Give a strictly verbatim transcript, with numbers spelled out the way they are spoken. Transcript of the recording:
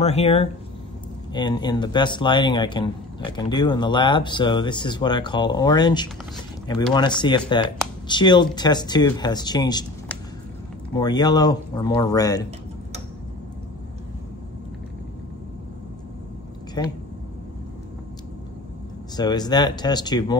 Here in, in the best lighting I can, I can do in the lab. So this is what I call orange, and we want to see if that chilled test tube has changed more yellow or more red. Okay. So is that test tube more